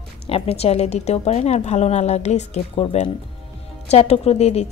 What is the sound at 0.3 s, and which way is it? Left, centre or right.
A woman's voice, centre.